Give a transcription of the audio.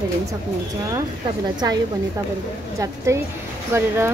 हेर्न सक्नुहुन्छ। तपाईँलाई चाहियो भने तपाईँहरू झट्टै गरेर।